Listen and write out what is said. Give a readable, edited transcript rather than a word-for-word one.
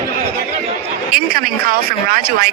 Incoming call from Raju.